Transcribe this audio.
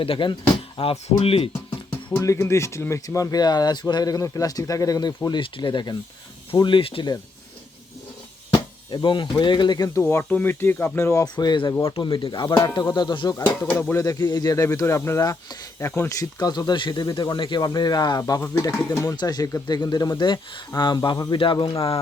দেখেন, fully fully কিন্তু still. Maximum rice cooker থাকে, এটা কিন্তু প্লাস্টিক থাকে, এটা কিন্তু ফুল স্টিলে। দেখেন, ফুললি স্টিলের। এবং হয়ে গেলে কিন্তু অটোমেটিক আপনার অফ হয়ে যাবে, অটোমেটিক। আবার একটা কথা দর্শক, আরেকটা কথা বলে দেখি, এই যে এটার ভিতরে আপনারা এখন শীতকাল চলতে, শীতের ভিতরে অনেকে আপনি বাফা পিঠা খেতে মন চায়, সেক্ষেত্রে কিন্তু এর মধ্যে বাফা পিঠা এবং